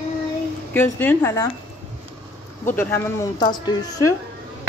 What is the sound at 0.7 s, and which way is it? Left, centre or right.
Speech, centre.